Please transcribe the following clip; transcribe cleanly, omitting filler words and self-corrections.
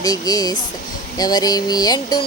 దిగేస్తా. ఎవరేమి అంటున్నా.